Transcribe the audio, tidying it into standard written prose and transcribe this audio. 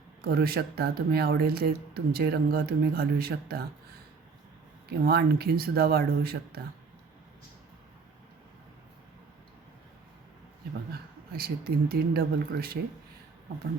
करू शकता. तुम्ही आवडेल ते तुमचे रंग तुम्ही घालू शकता किंवा आणखीनसुद्धा वाढवू शकता. हे बघा, असे 3-3 डबल क्रोशे आपण.